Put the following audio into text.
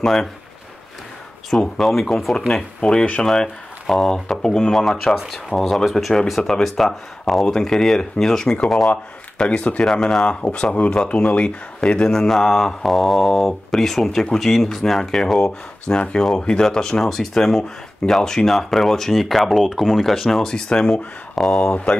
Sú veľmi komfortne poriešené. Tá pogumovaná časť zabezpečuje, aby sa tá vesta alebo ten carrier nezošmykovala. Takisto tie ramená obsahujú dva tunely, jeden na prísun tekutín z nejakého hydratačného systému, ďalší na prevlečenie káblov od komunikačného systému.